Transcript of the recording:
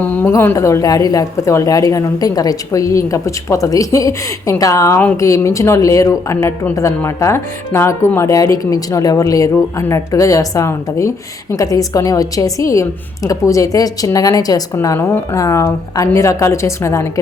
ఉంటుంది వాళ్ళ డాడీ లేకపోతే. వాళ్ళ డాడీ కానీ ఉంటే ఇంకా రెచ్చిపోయి ఇంకా పుచ్చిపోతుంది, ఇంకా ఆమెకి మించిన వాళ్ళు లేరు అన్నట్టు ఉంటుంది అనమాట. నాకు మా డాడీకి మించిన వాళ్ళు ఎవరు లేరు అన్నట్టుగా చేస్తూ ఉంటుంది. ఇంకా తీసుకొని వచ్చేసి ఇంకా పూజ అయితే చిన్నగానే చేసుకున్నాను. అన్ని రకాలు చేసుకునే దానికి.